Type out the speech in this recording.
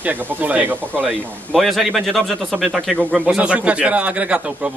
Po kolei. Wszystkiego po kolei. No. Bo jeżeli będzie dobrze, to sobie takiego głębosza zakupię. Szukać teraz agregata.